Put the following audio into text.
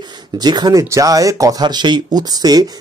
যেখানে যায় কথার সেই উৎসে।